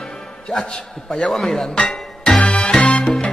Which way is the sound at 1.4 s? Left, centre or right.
Centre.